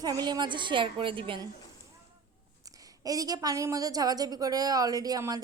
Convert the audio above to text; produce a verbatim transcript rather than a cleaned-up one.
ফ্যামিলির মাঝে শেয়ার করে দিবেন। এদিকে পানির মধ্যে ঝাপাঝাপি করে অলরেডি আমাদের।